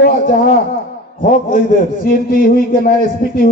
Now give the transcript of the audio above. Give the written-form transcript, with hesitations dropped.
ᱡᱟᱦᱟᱸ ᱦᱚᱠ ᱟᱹᱭᱫᱟᱹᱨ, CNT ᱦᱩᱭ ᱠᱟᱱᱟ, SPT।